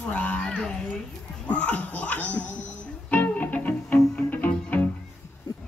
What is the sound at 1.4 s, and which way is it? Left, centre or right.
Music, left.